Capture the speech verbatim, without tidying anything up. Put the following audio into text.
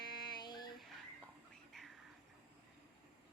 โอ้ไม่นะ